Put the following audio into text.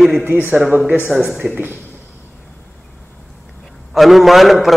रीति सर्वज्ञ संस्थिति। अनुमान।